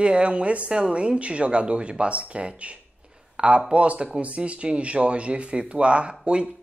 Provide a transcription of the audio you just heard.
É um excelente jogador de basquete. A aposta consiste em Jorge efetuar